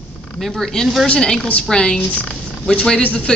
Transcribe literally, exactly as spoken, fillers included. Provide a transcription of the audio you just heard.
Remember, inversion ankle sprains, which way does the foot